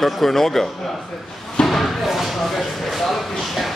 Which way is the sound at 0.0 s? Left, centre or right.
Centre.